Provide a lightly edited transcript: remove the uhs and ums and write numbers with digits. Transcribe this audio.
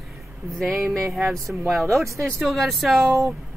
They may have some wild oats they still gotta sow.